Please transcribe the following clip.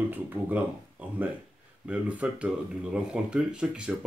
Autre programme en main. Mais le fait de le rencontrer, ce qui s'est